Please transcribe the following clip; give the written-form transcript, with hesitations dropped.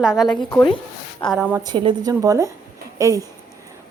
লাগালাগি করি, আর আমার ছেলে দুজন বলে এই।